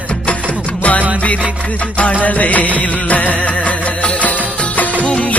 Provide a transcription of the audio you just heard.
உம் அன்பிற்கு அளவே இல்லை. உம்.